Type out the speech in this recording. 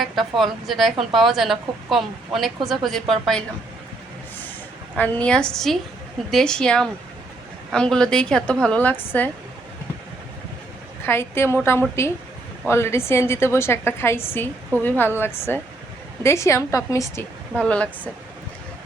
একটা ফল যেটা এখন পাওয়া যায় না, খুব কম, অনেক খোঁজাখুঁজির পর পাইলাম। আর নিয়ে আসছি দেশি আম। আমগুলো দেখে এত ভালো লাগছে খাইতে। মোটামুটি অলরেডি সিএনজিতে বসে একটা খাইছি, খুবই ভালো লাগছে। দেশি আম, টক মিষ্টি, ভালো লাগছে।